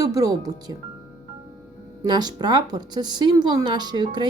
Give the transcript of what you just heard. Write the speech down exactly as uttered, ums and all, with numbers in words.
Добробуті. Наш прапор – це символ нашої країни.